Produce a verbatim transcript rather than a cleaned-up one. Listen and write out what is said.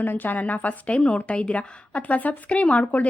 ನನ್ನ ಚಾನಲ್ನ first time ನೋಡ್ತಾ ಇದ್ದೀರಾ ಅಥವಾ ಸಬ್ಸ್ಕ್ರೈಬ್ ಮಾಡ್ಕೊಳ್ಳದೆ.